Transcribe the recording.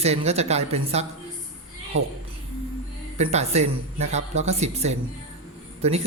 ซนก็จะกลายเป็นสัก 6 เป็น 8 เซนนะครับ แล้วก็ 10 เซน ตัวนี้คือ